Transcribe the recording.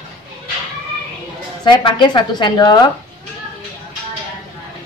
Saya pakai 1 sendok.